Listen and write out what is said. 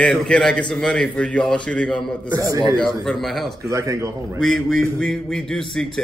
And can I get some money for you all shooting on the sidewalk out in front of my house? Because I can't go home right now. We do seek to